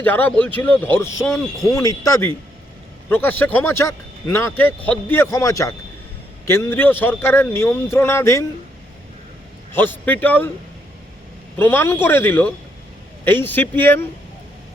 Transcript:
যারা বলছিল ধর্ষণ, খুন ইত্যাদি, প্রকাশ্যে ক্ষমা চাক, নাকে খত দিয়ে ক্ষমা চাক। কেন্দ্রীয় সরকারের নিয়ন্ত্রণাধীন হসপিটাল প্রমাণ করে দিল এই সিপিএম।